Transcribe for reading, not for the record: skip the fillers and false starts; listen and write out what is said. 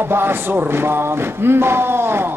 Басурман, но.